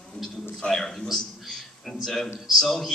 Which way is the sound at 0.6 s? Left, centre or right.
Centre.